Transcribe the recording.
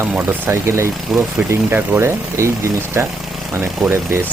Motor সাইকেলে এই পুরো ফিটিংটা করে এই জিনিসটা মানে করে বেশ।